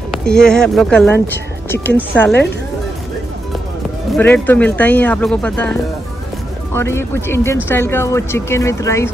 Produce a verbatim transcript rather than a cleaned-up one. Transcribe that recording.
ये है हम लोग का lunch, chicken salad, bread तो मिलता ही है आप लोगों को पता है, और ये कुछ इंडियन स्टाइल का वो chicken with rice.